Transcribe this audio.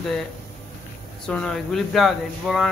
Sono equilibrate, il volante.